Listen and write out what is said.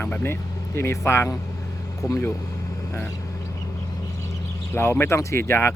แบบนี้ที่มีฟาง คุมอยู่ เราไม่ต้องฉีดยา